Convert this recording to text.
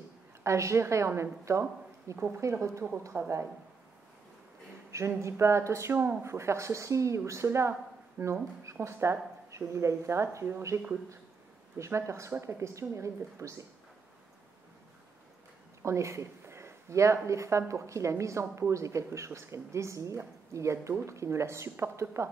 À gérer en même temps, y compris le retour au travail. Je ne dis pas attention, il faut faire ceci ou cela. Non, je constate, je lis la littérature, j'écoute, et je m'aperçois que la question mérite d'être posée. En effet, il y a les femmes pour qui la mise en pause est quelque chose qu'elles désirent, il y a d'autres qui ne la supportent pas.